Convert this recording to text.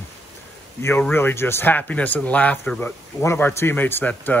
You know, really just happiness and laughter. But one of our teammates that